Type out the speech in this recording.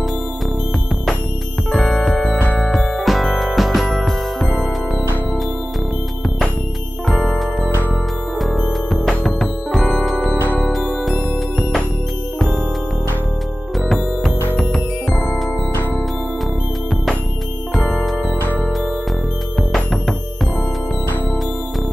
(no speech)